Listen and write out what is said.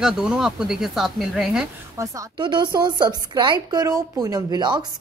दोनों आपको देखिए साथ मिल रहे हैं। और साथ तो दोस्तों सब्सक्राइब करो पूनम व्लॉग्स।